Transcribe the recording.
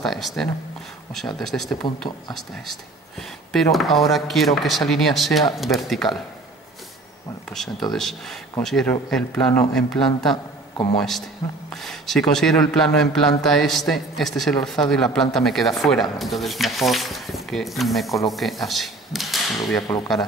Este, ¿no? O sea, desde este punto hasta este. Pero ahora quiero que esa línea sea vertical. Bueno, pues entonces considero el plano en planta como este, ¿no? Si considero el plano en planta este, este es el alzado y la planta me queda fuera. Entonces mejor que me coloque así, ¿no? Lo voy a colocar.